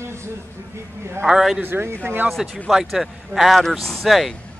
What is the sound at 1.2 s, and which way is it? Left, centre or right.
Speech, centre.